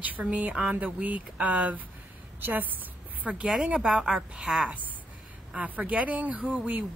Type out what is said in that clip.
For me on the week of just forgetting about our past, forgetting who we